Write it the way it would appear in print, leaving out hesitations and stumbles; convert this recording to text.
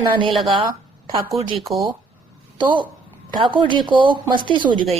आने लगा ठाकुर जी को, तो ठाकुर जी को मस्ती सूझ गई।